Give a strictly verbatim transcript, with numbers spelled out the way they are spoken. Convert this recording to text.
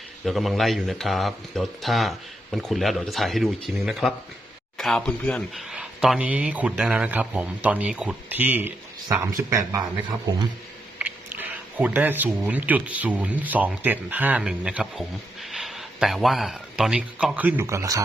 เดี๋ยวกำลังไล่อยู่นะครับ เดี๋ยวถ้ามันขุดแล้วเดี๋ยวจะถ่ายให้ดูอีกทีนึงนะครับ ครับเพื่อนๆ ตอนนี้ขุดได้แล้วนะครับผม ตอนนี้ขุดที่ สามสิบแปด บาทนะครับผม ขุดได้ ศูนย์จุดศูนย์สองเจ็ดห้าหนึ่ง นะครับผม แต่ว่าตอนนี้ก็ขึ้นอยู่กับราคา